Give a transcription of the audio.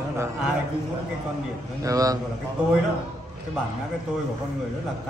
Ai cũng mỗi cái quan điểm đó, gọi là cái tôi đó, cái bản ngã cái tôi của con người rất là cao.